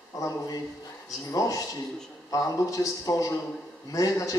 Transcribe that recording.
Ona mówi, z miłości Pan Bóg Cię stworzył, my dla Ciebie.